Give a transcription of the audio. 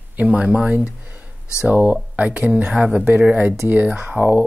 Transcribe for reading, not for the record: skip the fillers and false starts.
in my mind, so I can have a better idea how